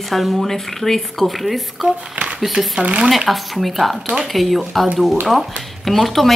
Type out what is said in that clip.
Salmone fresco fresco, questo è salmone affumicato che io adoro, è molto meglio.